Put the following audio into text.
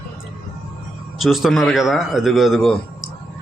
చూస్తున్నారు కదా, అదిగో అదిగో.